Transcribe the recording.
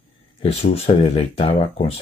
Jesús se deleitaba con